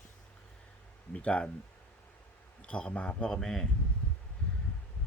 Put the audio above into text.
มีการ ขอขมาพ่อกับแม่